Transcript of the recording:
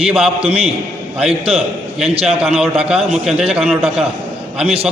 ही बाब तुम्ही आयुक्त यांच्या कानावर टाका, मुख्यमंत्र्याच्या कानावर टाका. आम्ही स्वतः.